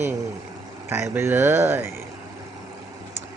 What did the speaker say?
ใส่ไปเลย